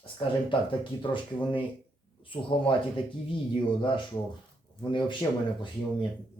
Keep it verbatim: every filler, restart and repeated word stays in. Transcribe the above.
Скажімо так, такі трошки вони суховаті такі відео, да, що вони взагалі в мене в останній момент.